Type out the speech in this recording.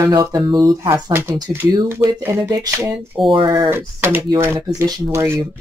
Don't know if the move has something to do with an eviction, or some of you are in a position where you